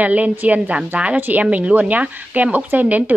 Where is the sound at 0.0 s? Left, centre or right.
Right.